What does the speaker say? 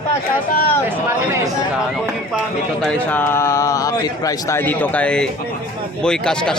Dito tayo sa update price tayo dito kay Boy Kaskas.